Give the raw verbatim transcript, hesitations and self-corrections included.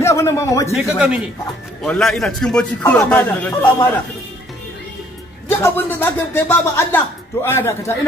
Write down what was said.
Ni abin nan ba mamaki. Me kaka nuhi? Wallahi ina cikin bacci kawai tashi daga Haba mana. Duk abin da za ka kai babu Allah. To a dakata ina.